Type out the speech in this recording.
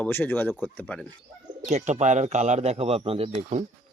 অবশ্যই যোগাযোগ করতে পারেন। কি একটা পায়রার কালার দেখাবো আপনাদের, দেখুন।